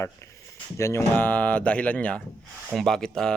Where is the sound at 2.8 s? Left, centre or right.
Centre.